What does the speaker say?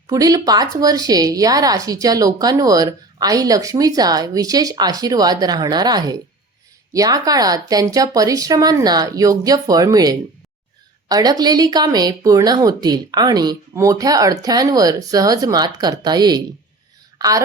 पुढील 5 वर्षे या राशीच्या लोकांवर आई लक्ष्मीचा विशेष आशीर्वाद राहणार आहे. या काळात त्यांच्या परिश्रमांना योग्य फळ मिळेल. अडकलेली कामे पूर्ण होतील आणि मोठ्या अडथळ्यांवर सहज मात करता येईल.